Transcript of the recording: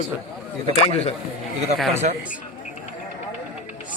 Thank you sir. ఇక తప్పండి sir.